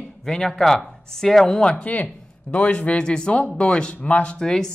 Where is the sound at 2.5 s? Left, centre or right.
Left.